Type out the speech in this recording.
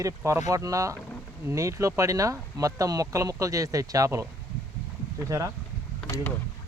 పొరపాటున నీటిలో పడినా మొత్తం ముక్కలు ముక్కలు చేస్తాయి చేపలు. చూసారా, ఇదిగో.